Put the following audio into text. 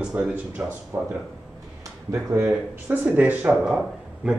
Na sledećem času kvadratni. Dakle, šta se dešava na